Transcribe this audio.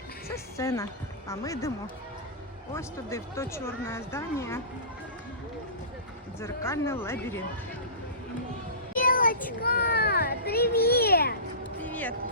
Це сцена, а ми йдемо ось туди, в то чорне здання, дзеркальний лабіринт. Белочка, привет! Привіт!